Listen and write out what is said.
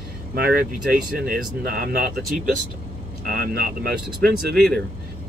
My reputation is not, I'm not the cheapest. I'm not the most expensive either.